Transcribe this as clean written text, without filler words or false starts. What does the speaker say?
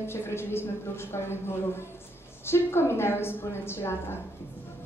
Przekroczyliśmy próg szkolnych murów. Szybko minęły wspólne 3 lata.